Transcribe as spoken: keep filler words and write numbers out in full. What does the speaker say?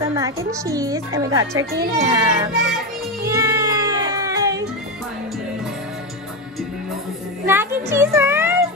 The mac and cheese, and we got turkey and ham. Yay! Mac and cheese first!